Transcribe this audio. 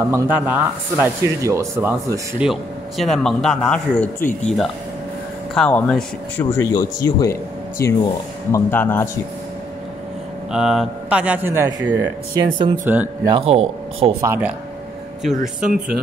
蒙大拿479，死亡是16，现在蒙大拿是最低的，看我们是不是有机会进入蒙大拿去。大家现在是先生存，然后后发展，就是生存。